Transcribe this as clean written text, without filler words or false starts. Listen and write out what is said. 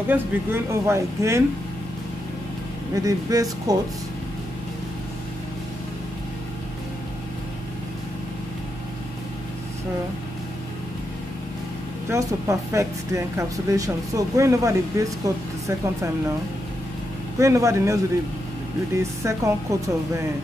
We're going to be going over again with the base coat. So just to perfect the encapsulation. So going over the base coat the second time now, going over the nails with the second coat of